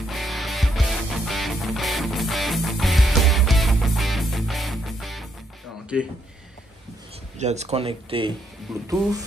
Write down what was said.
Então, aqui já desconectei o Bluetooth.